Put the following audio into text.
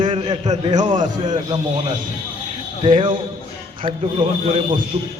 একটা দেহ আছে আর একটা মন আছে। দেহ খাদ্য গ্রহণ করে, বস্তু।